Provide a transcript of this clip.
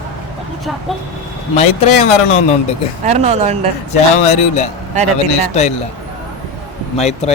മൈത്രേയൻ വരണമെന്നുണ്ട്. വരണമെന്നുണ്ട്. ഞാൻ വരൂല, അവന് ഇഷ്ടമില്ല മൈത്രേയൻ.